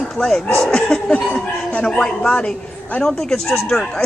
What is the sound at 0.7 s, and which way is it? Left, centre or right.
A man's voice, centre.